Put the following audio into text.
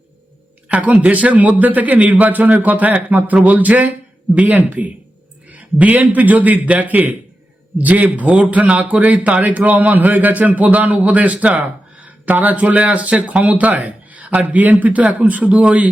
এখন দেশের মধ্যে থেকে নির্বাচনের কথা একমাত্র বলছে বিএনপি। বিএনপি যদি দেখে যে ভোট না করেই তারেক রহমান হয়ে গেছেন প্রধান উপদেষ্টা, তারা চলে আসছে ক্ষমতায়। আর বিএনপি তো এখন শুধু ওই